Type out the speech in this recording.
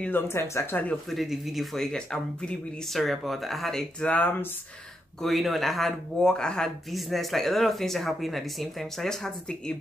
Long time to actually uploaded the video for you guys. I'm really, really sorry about that. I had exams going on, I had work, I had business, like a lot of things are happening at the same time, so I just had to take a